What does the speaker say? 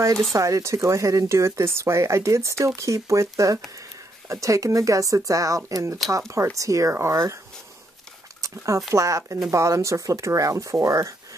I decided to go ahead and do it this way. I did still keep with the taking the gussets out, and the top parts here are flap and the bottoms are flipped around for